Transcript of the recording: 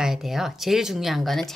돼요. 제일 중요한 거는.